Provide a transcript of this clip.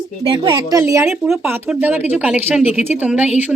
দেখো একটা লেয়ারে পুরো পাথর দেওয়া কিছু কালেকশন রেখেছি তোমরা এই।